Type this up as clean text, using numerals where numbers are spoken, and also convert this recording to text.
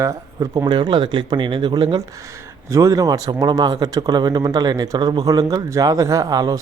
விருப்பமுடையவர்கள் அதை கிளிக் பண்ணி இணைந்து கொள்ளுங்கள். ஜோதிடம் வாட்ஸ்அப் மூலமாக கற்றுக்கொள்ள வேண்டுமென்றால் என்னை தொடர்பு கொள்ளுங்கள். ஜாதக ஆலோசனை.